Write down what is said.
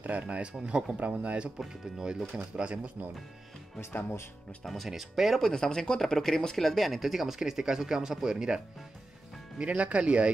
Traer nada de eso, no compramos nada de eso porque pues no es lo que nosotros hacemos, no estamos en eso. Pero pues no estamos en contra, pero queremos que las vean. Entonces digamos que en este caso, ¿qué vamos a poder mirar? Miren la calidad.